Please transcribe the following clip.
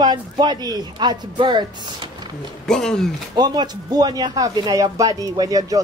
Body at birth. Bone. How much bone you have in your body when you just